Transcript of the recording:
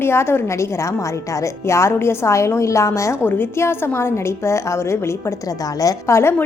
முடியாத ஒரு நடிகரா மாறிட்டாரு. யாருடைய சாயலும் இல்லாம ஒரு வித்தியாசமான நடிப்பை அவரு வெளிப்படுத்துறதால பல